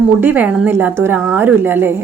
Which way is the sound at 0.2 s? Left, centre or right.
Centre.